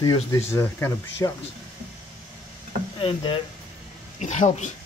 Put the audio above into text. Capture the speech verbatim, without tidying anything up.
To use this uh, kind of shocks, and uh, it helps.